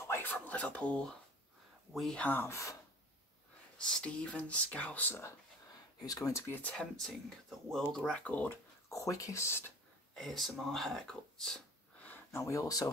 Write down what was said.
Away from Liverpool, we have Stephen Scouser, who's going to be attempting the world record quickest ASMR haircut. Now we also